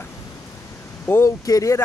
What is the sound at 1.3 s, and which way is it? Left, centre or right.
Speech, left.